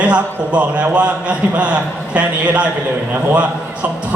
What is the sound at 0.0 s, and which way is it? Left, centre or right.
A man's voice, right.